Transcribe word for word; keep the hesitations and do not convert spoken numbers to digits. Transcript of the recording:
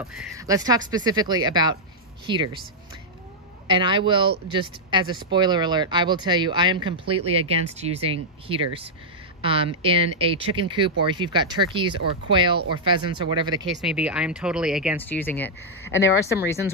Let's talk specifically about heaters. And I will just, as a spoiler alert, I will tell you I am completely against using heaters um, in a chicken coop, or if you've got turkeys or quail or pheasants or whatever the case may be, I am totally against using it. And there are some reasons.